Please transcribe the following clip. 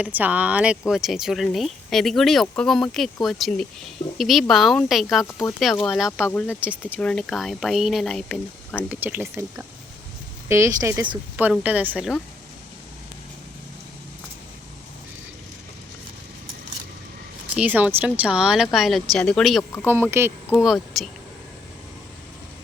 అయితే చాలా ఎక్కువ వచ్చాయి చూడండి. ఇది కూడా ఈ ఒక్క కొమ్మకే ఎక్కువ వచ్చింది. ఇవి బాగుంటాయి, కాకపోతే అగో అలా పగుళ్ళు వచ్చేస్తే చూడండి, కాయ పైన ఎలా అయిపోయిందో కనిపించట్లేదు సరిగ్గా. టేస్ట్ అయితే సూపర్ ఉంటుంది అసలు. ఈ సంవత్సరం చాలా కాయలు వచ్చాయి, అది కూడా ఈ ఒక్క కొమ్మకే ఎక్కువగా వచ్చాయి.